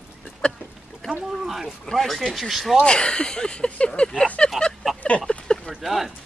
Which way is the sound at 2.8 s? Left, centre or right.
Left.